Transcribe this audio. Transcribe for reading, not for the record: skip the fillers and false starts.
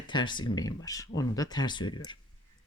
Ters ilmeğim var. Onu da ters örüyorum.